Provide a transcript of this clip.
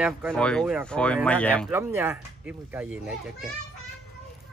Em coi nào đuôi nè, phôi mai vàng đẹp lắm nha. Kiếm cái cây gì để cho cái.